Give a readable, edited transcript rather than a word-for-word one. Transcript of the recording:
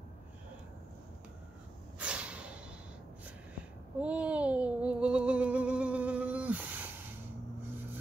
Ooh.